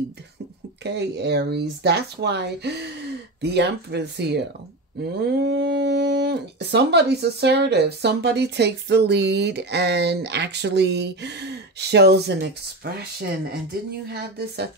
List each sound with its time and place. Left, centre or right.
0.8 s speech: right